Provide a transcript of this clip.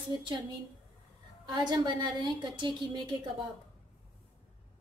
With Sharmeen. आज हम बना रहे हैं कच्चे कीमे के कबाब।